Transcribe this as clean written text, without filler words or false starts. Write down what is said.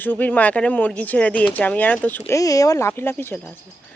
সুবির মা এখানে মুরগি ছেড়ে দিয়েছে। আমি জানো তো এই আবার লাফি লাফি চলে আসলো।